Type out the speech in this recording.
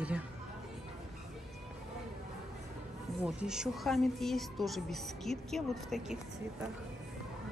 Вот еще Хамит есть, тоже без скидки, вот в таких цветах.